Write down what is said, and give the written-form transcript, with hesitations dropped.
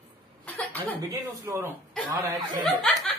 அது பிகின் நியூஸ்ல வரும். Not accident.